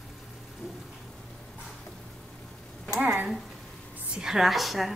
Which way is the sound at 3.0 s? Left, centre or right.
Right.